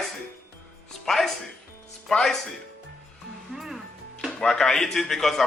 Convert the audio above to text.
Spicy, spicy, spicy. But I can eat it because